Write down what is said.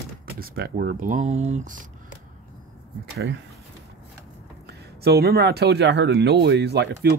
Put this back where it belongs. Okay. So remember I told you I heard a noise, like the fuel